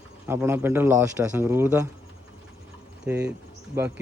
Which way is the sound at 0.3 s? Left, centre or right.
Centre.